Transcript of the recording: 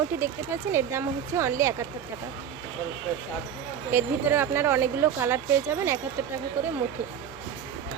মুঠি দেখতে পাচ্ছেন, এর দাম হচ্ছে অনলি 71 টাকা। এর ভিতরে আপনারা অনেকগুলো কালার পেয়ে যাবেন, 71 টাকা করে মুঠি।